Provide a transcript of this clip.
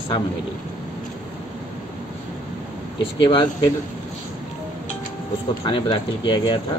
में मिली। इसके बाद फिर उसको थाने पर दाखिल किया गया था।